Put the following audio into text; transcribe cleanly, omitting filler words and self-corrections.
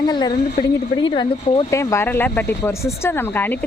இருந்து பிடுங்கிட்டு பிடுங்கிட்டு வந்து போட்டேன், வரலை. பட் இப்போ ஒரு சிஸ்டர் நமக்கு அனுப்பி.